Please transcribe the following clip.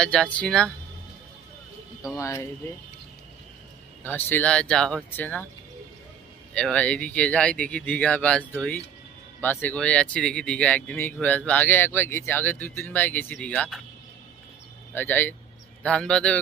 যাচ্ছি না তোমার এদের ঘাটশিলা যাওয়া হচ্ছে না। এবার এদিকে যাই, দেখি দীঘা বাস ধরি, বাসে করে যাচ্ছি, দেখি দীঘা একদিনেই ঘুরে আসবো। আগে একবার গেছি, আগে দু তিনবার গেছি দীঘা। যাই ধানবাদে।